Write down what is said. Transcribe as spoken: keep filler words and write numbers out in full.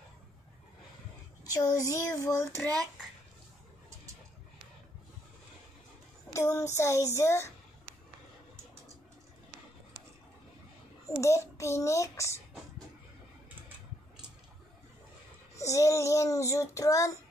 Josie Voltrac, Doomsizer, Dead Phoenix, Zillion Zutron.